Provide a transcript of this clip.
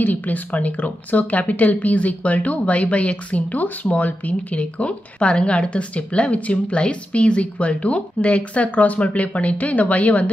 Replace பண்ணிக்கிறோம். So capital P is equal to y by x into small பின்னு கிடைக்கும். பாருங்க, அடுத்த ஸ்டெப்பில் which implies P is equal to இந்த எக்ஸை கிராஸ் மல்டிப்ளை பண்ணிட்டு இந்த ஒய்யை வந்து